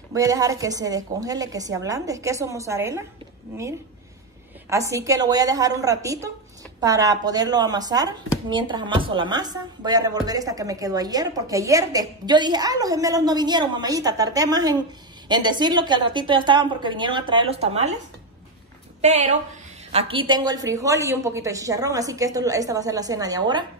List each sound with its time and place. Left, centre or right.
0.1 s speech: centre
4.6 s speech: centre
18.9 s a woman's voice: right